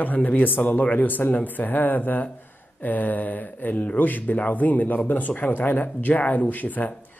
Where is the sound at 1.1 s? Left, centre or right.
Left.